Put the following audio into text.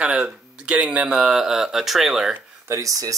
Kind of getting them a trailer that he's